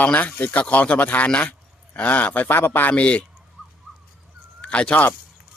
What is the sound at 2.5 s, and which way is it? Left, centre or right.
Speech, left.